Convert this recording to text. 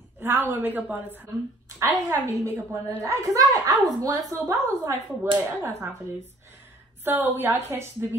I don't wear makeup all the time. I didn't have any makeup on because I was going to, but I was like, for what? I got time for this. So y'all catch the